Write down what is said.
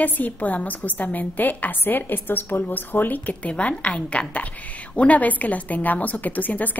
Así podamos justamente hacer estos polvos Holi que te van a encantar. Una vez que las tengamos o que tú sientas que